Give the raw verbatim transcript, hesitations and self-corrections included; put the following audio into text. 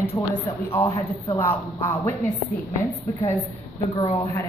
And told us that we all had to fill out uh, witness statements because the girl had.